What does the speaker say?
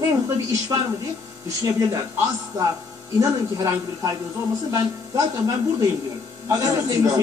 Burada bir iş var mı diye düşünebilirler. Asla inanın ki herhangi bir kaygınız olmasın. Ben zaten buradayım diyorum. Arasın sevgili.